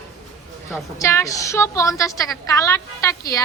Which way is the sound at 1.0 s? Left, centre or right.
Centre.